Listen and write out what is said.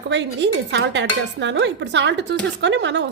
తక్కువైంది, నేను salt add చేస్తున్నాను. ఇప్పుడు సాల్ట్ చూసేసుకొని మనం.